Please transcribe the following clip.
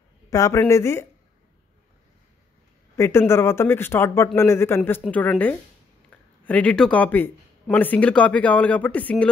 Paper అనేది పెట్టిన తర్వాత మీకు స్టార్ట్ బటన్ అనేది కనిపిస్తుంది చూడండి. Ready to copy. మన సింగిల్ కాపీ కావాలి కాబట్టి సింగిల్.